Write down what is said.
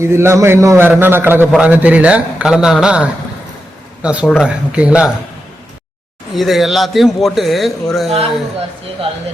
இது இல்லாமல் இன்னும் வேறு என்னென்ன கலக்க போகிறாங்கன்னு தெரியல. கலந்தாங்கன்னா நான் சொல்கிறேன், ஓகேங்களா? இதை எல்லாத்தையும் போட்டு ஒரு கலந்து.